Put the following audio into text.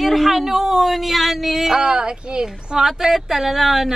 حنون يعني. أكيد. وعطيتها للانا.